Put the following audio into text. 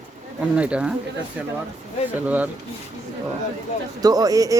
অন্য এটা, হ্যাঁ। এটা সালোয়ার। সালোয়ার। ও। তো।